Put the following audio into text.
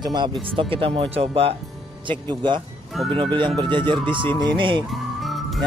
Cuma update stok, kita mau coba cek juga mobil-mobil yang berjajar di sini ini.